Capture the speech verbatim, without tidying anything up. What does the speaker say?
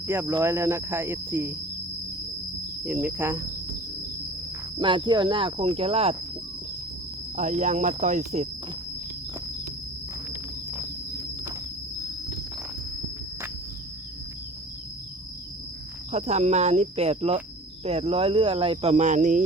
เรียบร้อยแล้วนะคะ FC เห็นไหมคะ มาเที่ยวหน้าคงจะลาด เอ่อยางมาตอยเสร็จ เขาทำมานี่แปดร้อยแปดร้อยเรืออะไรประมาณนี้